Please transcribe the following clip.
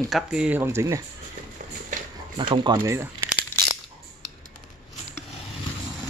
Cắt cái băng dính này, nó không còn cái nữa.